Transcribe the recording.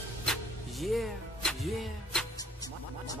Yeah.